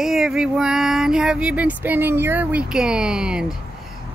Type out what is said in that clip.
Hey everyone, how have you been spending your weekend?